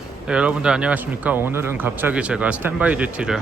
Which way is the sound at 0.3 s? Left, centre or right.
Centre.